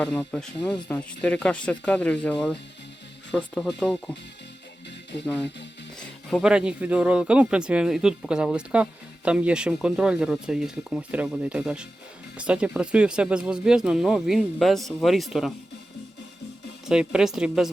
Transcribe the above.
Гарно пише. Ну, не знаю, 4К 60 кадрів взяв, але що з того толку? Не знаю. В попередніх відеороликах, ну, в принципі, я і тут показав листка, там є шим контролер, оце, якщо комусь треба буде і так далі. Кстати, працює все безвозмездно, але він без варістора. Цей пристрій без.